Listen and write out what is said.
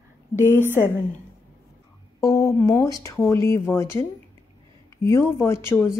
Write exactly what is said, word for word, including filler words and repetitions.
Day seven. O Most Holy Virgin, you were chosen.